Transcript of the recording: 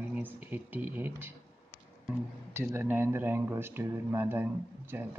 Is 88. And the ninth rank goes to Madan.